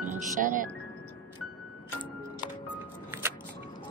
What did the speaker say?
Gonna shut it.